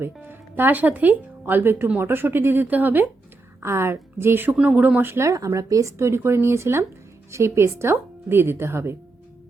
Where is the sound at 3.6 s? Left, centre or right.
Right.